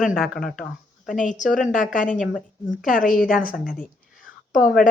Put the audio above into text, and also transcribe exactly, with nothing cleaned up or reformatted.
ഉണ്ടാക്കണം കേട്ടോ. അപ്പം നെയ്ച്ചോറ് ഉണ്ടാക്കാൻ എനിക്കറിയില്ലാണ് സംഗതി. അപ്പോൾ ഇവിടെ.